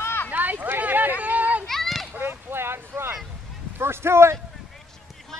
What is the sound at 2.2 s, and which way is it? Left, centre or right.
Boat, right.